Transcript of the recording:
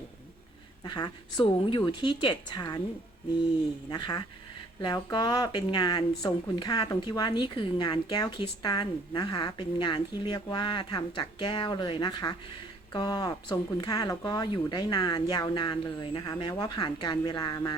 นะคะ สูงอยู่ที่ 7 ชั้นนี่นะคะ แล้วก็เป็นงานทรงคุณค่าตรงที่ว่านี่คืองานแก้วคริสตัลนะคะ เป็นงานที่เรียกว่าทำจากแก้วเลยนะคะ ก็ทรงคุณค่าแล้วก็อยู่ได้นานยาวนานเลยนะคะ แม้ว่าผ่านการเวลามา